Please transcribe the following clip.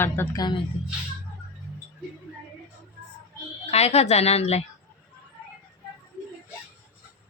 काढतात काय माहिती. काय खजाना आणलाय.